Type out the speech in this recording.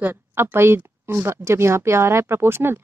अब भाई जब यहाँ पे आ रहा है प्रोपोर्शनल।